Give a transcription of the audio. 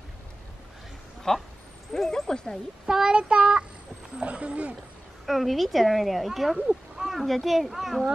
は？うん、抱っこしたい？触れた。うん、ビビっちゃダメだよ。いくよ。じゃあ手。